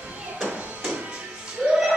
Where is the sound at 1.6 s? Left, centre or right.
Right.